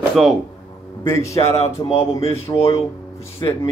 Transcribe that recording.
So, big shout out to Marble Mistroil for setting me